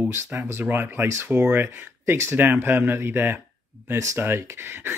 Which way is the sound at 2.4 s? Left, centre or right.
Right.